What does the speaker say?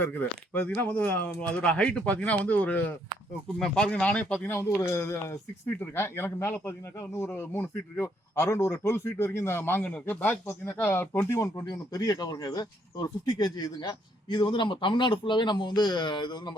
இருக்குது. பார்த்தீங்கன்னா வந்து அதோட ஹைட்டு பார்த்தீங்கன்னா வந்து ஒரு பாருங்க, நானே பார்த்தீங்கன்னா வந்து ஒரு 6 ஃபீட் இருக்கேன். எனக்கு மேலே பார்த்தீங்கன்னாக்கா இன்னும் ஒரு 3 ஃபீட் இருக்கு. அரௌண்ட் ஒரு 12 ஃபீட் வரைக்கும் இந்த மாங்கன்று இருக்குது. பேக் பார்த்தீங்கன்னாக்கா 21 21 பெரிய கவருங்க. இது ஒரு 50 kg இதுங்க. இது வந்து நம்ம தமிழ்நாடு ஃபுல்லாகவே நம்ம வந்து இது வந்து நம்ம.